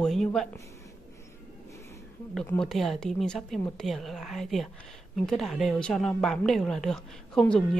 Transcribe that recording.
Muối như vậy. Được một thìa thì mình rắc thêm một thìa là hai thìa. Mình cứ đảo đều cho nó bám đều là được, không dùng nhiều.